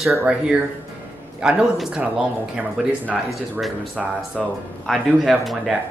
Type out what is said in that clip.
Shirt right here. I know it looks kind of long on camera, but it's not. It's just regular size. So I do have one that